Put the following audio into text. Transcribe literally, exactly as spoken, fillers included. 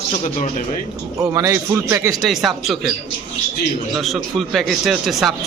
চোখের দোনোটাই ভাই। ও, মানে এই ফুল প্যাকেজটাই সাপ চোখের? জি ভাই। দর্শক, ফুল প্যাকেজটাই হচ্ছে সাপ।